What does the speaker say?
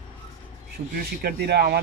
সুপ্রিয় শিক্ষার্থীরা, আমাদের।